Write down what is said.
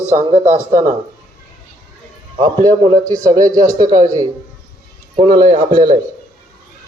सांगत असताना आपल्या मुलाची सगळ्यात जास्त काळजी कोणाला आहे? आपल्याला आहे.